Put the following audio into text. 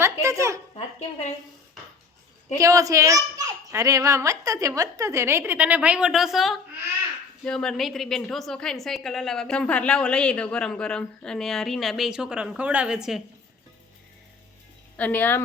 મસ્ત છે. હાથ કેમ કરે? કેવો છે? અરે વાહ, મસ્ત છે, મસ્ત છે. નૈત્રી, તને ભાઈ ઢોસો? જો અમારે નૈત્રી બેન ઢોસો ખાઈને સાયકલ હલાવવા. સંભાર લાવો, લઈ દો ગરમ ગરમ. અને આ રીના બે છોકરાઓને ખવડાવે છે. અને આમ.